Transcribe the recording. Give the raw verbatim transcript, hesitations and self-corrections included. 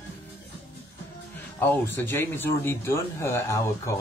Oh, so Jamie's already done her hour card.